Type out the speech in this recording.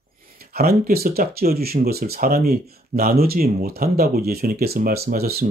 하나님께서 짝지어 주신 것을 사람이 나누지 못한다고 예수님께서 말씀하셨습니다.